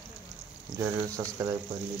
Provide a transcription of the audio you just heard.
ज़रूर सब्सक्राइब करिए।